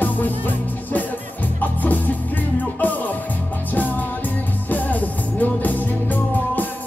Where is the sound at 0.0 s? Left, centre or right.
Left.